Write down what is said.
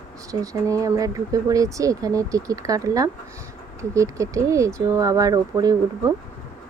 স্টেশনে আমরা ঢুকে পড়েছি, এখানে টিকিট কাটলাম। টিকিট কেটে এই যে আবার ওপরে উঠবো।